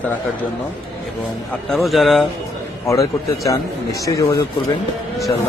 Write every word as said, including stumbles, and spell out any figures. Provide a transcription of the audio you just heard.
রাখার জন্য। এবং আপনারাও যারা অর্ডার করতে চান, নিশ্চয়ই যোগাযোগ করবেন ইনশাল্লাহ।